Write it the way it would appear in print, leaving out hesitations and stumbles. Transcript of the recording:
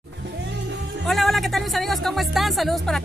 Hola, hola, ¿qué tal mis amigos? ¿Cómo están? Saludos para